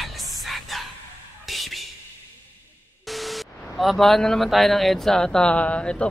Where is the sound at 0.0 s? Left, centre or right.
Centre.